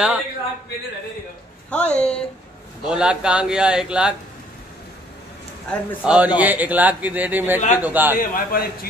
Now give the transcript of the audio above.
हाय। 2 लाख कहाँ गया? 1 लाख। और ये 1 लाख की रेडीमेड की दुकान। हमारे पास एक चीज।